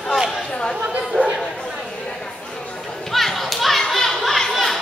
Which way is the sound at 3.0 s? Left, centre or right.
Centre.